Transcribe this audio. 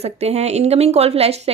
सकते हैं। Incoming call flash.